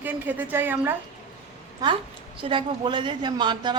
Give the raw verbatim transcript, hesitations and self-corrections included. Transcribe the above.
Chicken খেতে চাই আমরা, হ্যাঁ, সেটা একবার বলে দে যে মার দ্বারা।